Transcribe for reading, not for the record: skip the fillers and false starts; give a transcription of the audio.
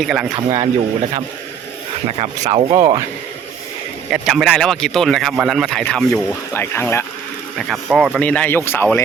กำลังทำงานอยู่นะครับ เสาก็ แอดจำไม่ได้แล้วว่ากี่ต้นนะครับวันนั้นมาถ่ายทำอยู่หลายครั้งแล้ว นะครับ ก็ตอนนี้ได้ยกเสาแล้ว